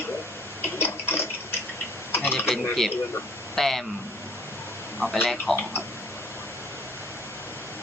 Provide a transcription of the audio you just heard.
น่าจะเป็นเก็บแต้ม เอาไปแลกของครับ